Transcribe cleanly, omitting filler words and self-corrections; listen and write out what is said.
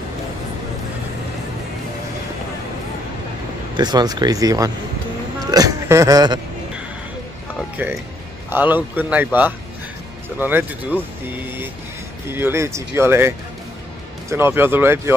This one's crazy one. Okay. အားလုံး good night ပါ။ကျွန်တော်နဲ့တူတူဒီဗီဒီယိုလေးကြည့်ပြီးတော့လဲကျွန်တော်ပြောသလိုပဲပြော။